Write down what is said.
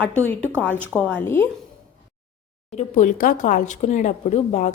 అటు ఇటు కాల్చుకోవాలి. మీరు పుల్కా కాల్చుకునేటప్పుడు బాగా